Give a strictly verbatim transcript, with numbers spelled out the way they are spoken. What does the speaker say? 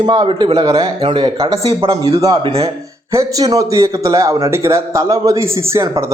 Cinema விட்டு விலகிறேன், என்னுடைய கடைசி படம் இதுதான் அப்படின்னு ஹெச் வினோத் இயக்கத்தில் அவர் நடிக்கிற தளபதி சிக்ஸ்டி நைன் படத்தை.